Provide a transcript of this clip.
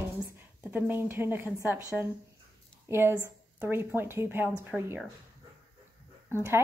That the mean tuna consumption is 3.2 pounds per year. Okay.